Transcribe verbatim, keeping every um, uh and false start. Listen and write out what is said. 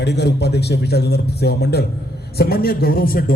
गाडेकर, उपाध्यक्ष, विशाल जुन्नर सेवा मंडळ, सन्माननीय गौरव शेठ.